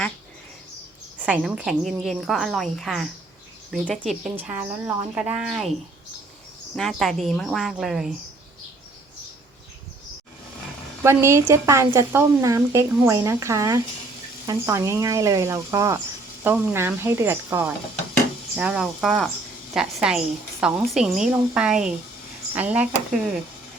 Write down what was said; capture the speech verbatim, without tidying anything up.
ใส่น้ำแข็งเย็นๆก็อร่อยค่ะ หรือจะจิบเป็นชาร้อนๆก็ได้ หน้าตาดีมากๆเลย วันนี้เจ๊ปานจะต้มน้ำเก๊กฮวยนะคะ ขั้นตอนง่ายๆเลยเราก็ต้มน้ำให้เดือดก่อน แล้วเราก็จะใส่สองสิ่งนี้ลงไป อันแรกก็คือ